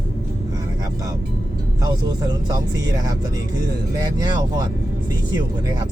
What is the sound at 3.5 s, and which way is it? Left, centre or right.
Speech, centre.